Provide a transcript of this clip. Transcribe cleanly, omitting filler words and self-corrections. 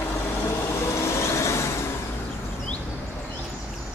(no speech)